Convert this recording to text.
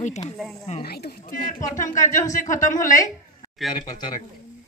प्रथम কার্যসূচি খতম হলে। प्यारे प्रचारक।